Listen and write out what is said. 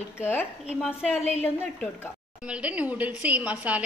ഈ മസാലയിലൊന്ന് ഇട്ട് കൊടുക്കാം. നമ്മളുടെ നൂഡിൽസ് ഈ മസാല.